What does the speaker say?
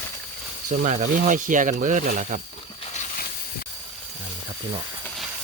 ส่วนมากก็มีห้อยเคลียร์กันเบิดแล้วล่ะครับ อันนี้ครับพี่น้อง